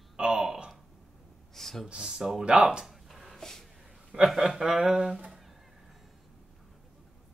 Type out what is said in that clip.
Oh, Sold out. Sold out.